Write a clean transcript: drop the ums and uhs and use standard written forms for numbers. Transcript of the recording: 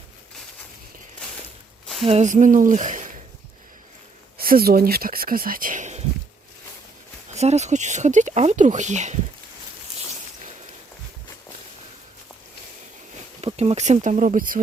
З минулих сезонів, так сказати. Зараз хочу сходити, а вдруг є. Поки Максим там робить свої.